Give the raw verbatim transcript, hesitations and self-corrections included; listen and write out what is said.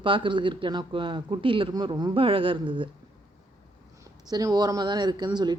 பார்க்குறதுக்கு இருக்கு. ஆனால் குட்டியில் இருக்கும்போது ரொம்ப அழகாக இருந்தது. சரி, ஓரமாக தானே இருக்குதுன்னு சொல்லிட்டு.